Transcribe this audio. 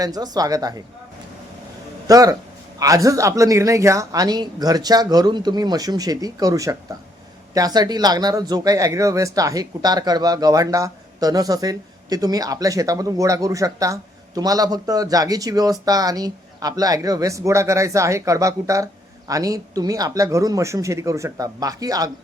यांचं स्वागत आहे. तर आजच आपला निर्णय घ्या आणि घरच्या घरून तुम्ही मशरूम शेती करू शकता. त्यासाठी लागणारं जो काही ॲग्री वेस्ट आहे, कुटार, कडबा, गव्हांडा, तणस असेल, ते तुम्ही आपल्या शेतामधून गोळा करू शकता. तुम्हाला फक्त जागेची व्यवस्था आणि आपला ॲग्री वेस्ट गोळा करायचा आहे, कडबा, कुटार, आणि तुम्ही आपल्या घरून मशरूम शेती करू शकता. बाकी.